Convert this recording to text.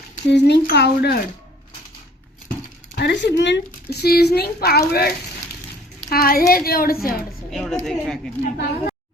Seasoning powder. अरे, seasoning powder. हा, हे एवढंच एवढंच. एवढंच एक पॅकेट.